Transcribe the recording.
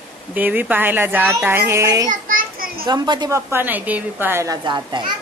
देवी पाहायला जात आहे. गणपती बाप्पा नाही, देवी पाहायला जात आहे.